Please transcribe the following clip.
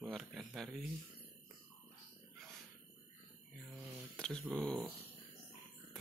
Keluarkan tarik. Yo, terus Bu.